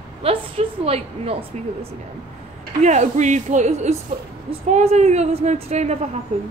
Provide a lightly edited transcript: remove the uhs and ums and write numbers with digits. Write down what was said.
Let's just, like, not speak of this again. Yeah, agreed. Like, as far as any of the others know, today never happened.